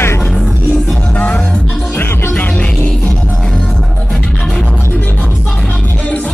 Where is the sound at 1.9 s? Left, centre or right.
Left.